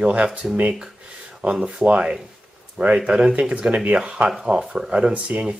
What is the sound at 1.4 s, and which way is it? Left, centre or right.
Speech, centre.